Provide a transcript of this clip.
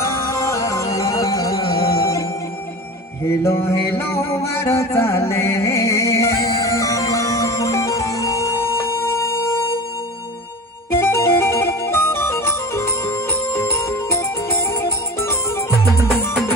Hello hello वारो चाले।